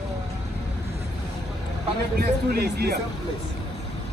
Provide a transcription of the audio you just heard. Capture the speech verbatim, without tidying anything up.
Pale place tuliingia.